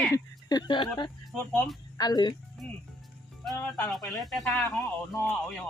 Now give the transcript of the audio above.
สูตรผม อ่ะหรือ อืม ตัดออกไปเลยแต่ถ้าเขาเอานอเอาอย่าง